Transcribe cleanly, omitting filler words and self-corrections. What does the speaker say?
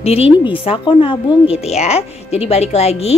Diri ini bisa kok nabung gitu ya. Jadi balik lagi.